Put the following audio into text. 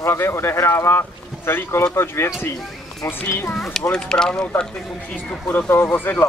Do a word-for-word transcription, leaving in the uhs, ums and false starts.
Hlavě odehrává celý kolotoč věcí. Musí zvolit správnou taktiku přístupu do toho vozidla.